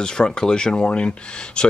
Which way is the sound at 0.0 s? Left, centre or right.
Left.